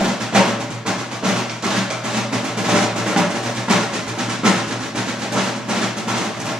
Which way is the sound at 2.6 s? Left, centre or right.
Centre.